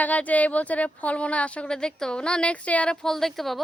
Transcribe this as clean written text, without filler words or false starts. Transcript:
দেখা যাচ্ছে এই বছরে ফল মনে হয় আশা করে দেখতে পাবো না, নেক্সট ইয়ারে ফল দেখতে পাবো।